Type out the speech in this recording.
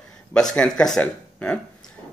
بس كانت كسل.